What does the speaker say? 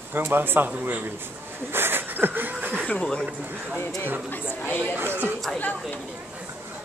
Kan basah semua habis.